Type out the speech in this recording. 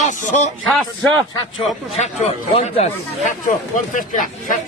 700 700 700 50 750 টাকা।